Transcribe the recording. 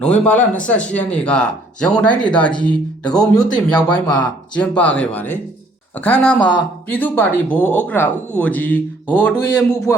နိုဝင်ဘာလ28ရက်နေ့ကရန်ကုန်တိုင်းဒေသကြီးဒဂုံမြို့သစ်မြောက်ပိုင်းမှာကျင်းပခဲ့ပါတယ်။အခမ်းအနားမှာပြည်သူ့ပါတီဗဟိုဥက္ကဋ္ဌဦးကိုကိုကြီးဗဟိုအတွင်းရေးမှူးအဖွဲ့။